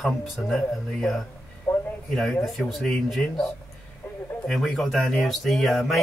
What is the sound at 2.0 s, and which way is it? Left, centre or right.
Speech, centre.